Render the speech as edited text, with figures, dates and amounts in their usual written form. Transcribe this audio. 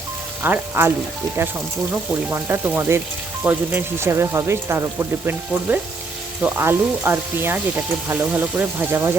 আর আলু। এটা সম্পূর্ণ পরিমাণটা তোমাদের কজনের হিসাবে হবে তার উপর ডিপেন্ড করবে। তো আলু আর পেঁয়াজ এটাকে ভালো ভালো করে ভাজা ভাজা।